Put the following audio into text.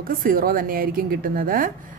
Zero തന്നെയായിരിക്കും കിട്ടുന്നത്.